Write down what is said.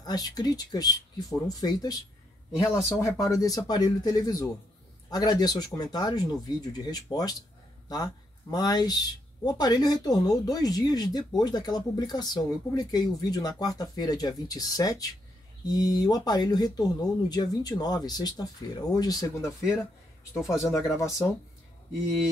As críticas que foram feitas em relação ao reparo desse aparelho televisor. Agradeço os comentários no vídeo de resposta, tá? Mas o aparelho retornou 2 dias depois daquela publicação. Eu publiquei o vídeo na quarta-feira, dia 27, e o aparelho retornou no dia 29, sexta-feira. Hoje, segunda-feira, estou fazendo a gravação e